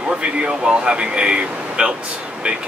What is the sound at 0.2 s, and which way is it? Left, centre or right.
Speech, centre.